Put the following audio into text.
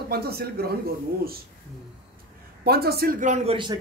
पञ्चशील ग्रहण गर्नुहोस्। पञ्चशील ग्रहण गरिसके।